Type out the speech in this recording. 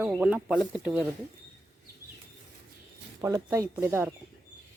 ஒவ்வொன்றா பழுத்துட்டு வருது. பழுத்தா இப்படி தான் இருக்கும்.